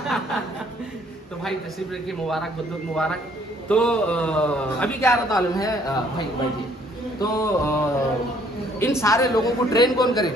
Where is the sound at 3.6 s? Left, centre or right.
Centre.